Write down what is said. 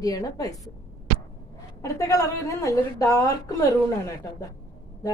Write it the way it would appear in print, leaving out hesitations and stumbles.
ആണ് പ്രൈസ്. അടുത്ത കളർ വരുന്നത് നല്ലൊരു ഡാർക്ക് മെറൂൺ ആണ് കേട്ടോ.